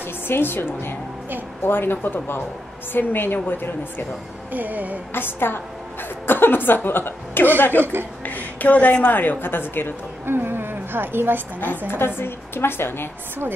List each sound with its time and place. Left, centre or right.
0.3 s a woman's voice: left
4.5 s music: right
5.1 s a woman's voice: left
7.8 s a woman's voice: right
8.2 s a woman's voice: left
10.2 s a woman's voice: right
12.2 s a woman's voice: left